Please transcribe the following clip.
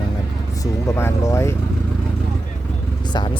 สูงประมาณ130